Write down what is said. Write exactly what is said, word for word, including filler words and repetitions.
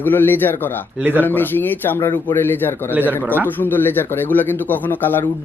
এগুলো লেজার করা, লেজার করা। মেশিন এই চামড়ার উপরে লেজার করা। দেখেন লেজার করা, না? কত সুন্দর লেজার করা। এগুলো কিন্তু কখনো কালার।